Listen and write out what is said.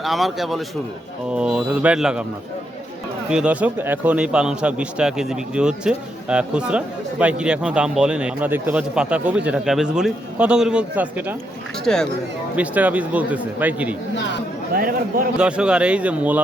আমার কেবল শুরু। ও, তাহলে ব্যাড লাগ আপনার। প্রিয় দর্শক, এখন এই পালং শাক 20 টাকা কেজি বিক্রি হচ্ছে খুচরা, পাইকারি এখনো দাম বলে নাই। আমরা দেখতে পাচ্ছি পাতাকপি, যেটা ক্যাবেজ বলি, কত করে বলতেছে আজকে এটা? 20 টাকা করে। 20 টাকা পিস বলতেছে পাইকারি। দর্শক, আর এই যে মোলা।